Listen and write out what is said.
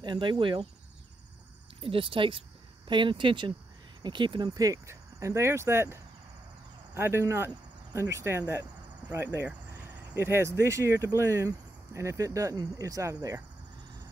And they will. It just takes paying attention and keeping them picked. And there's that, I do not understand that right there. It has this year to bloom, and if it doesn't, it's out of there.